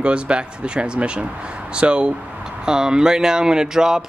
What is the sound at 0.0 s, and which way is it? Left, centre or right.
Speech, right.